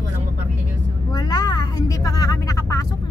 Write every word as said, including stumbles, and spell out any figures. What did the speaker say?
Walang maparkingan. Wala, hindi pa nga kami nakapasok.